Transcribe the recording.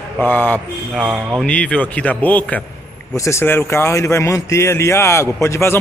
Ao nível aqui da boca, você acelera o carro, ele vai manter ali a água. Pode vazar um